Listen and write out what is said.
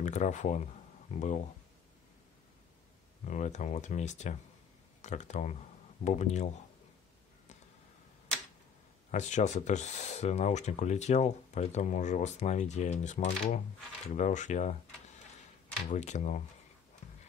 Микрофон был в этом вот месте. Как-то он бубнил. А сейчас это наушник улетел, поэтому уже восстановить я не смогу. Тогда уж я выкину.